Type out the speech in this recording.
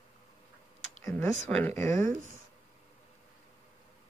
And this one is